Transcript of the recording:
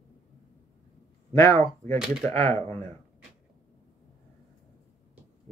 Now we got to get the eye on there.